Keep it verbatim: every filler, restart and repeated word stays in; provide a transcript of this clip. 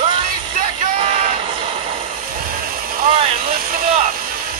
thirty seconds! All right, listen up.